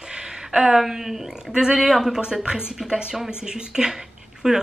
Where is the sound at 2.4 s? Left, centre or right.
Right.